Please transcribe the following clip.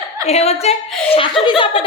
এ হচ্ছে শাশুড়ি সাপোর্টার।